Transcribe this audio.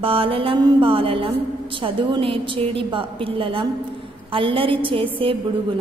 బాలలం బాలలం చదువు నేర్చేడి పిల్లలం, అల్లరి చేసే బుడుగులం.